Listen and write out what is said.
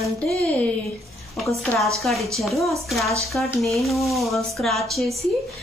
అంటే ఒక scratch card ఇచ్చారు. ఆ స్క్రాచ్ కార్డ్ నేను స్క్రాచ్ చేసి